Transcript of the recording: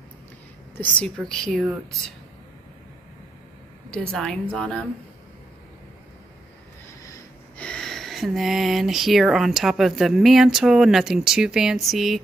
The super cute designs on them. And then here on top of the mantle, nothing too fancy.